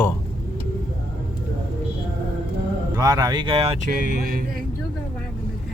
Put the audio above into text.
દ્વાર આવી ગયા છે.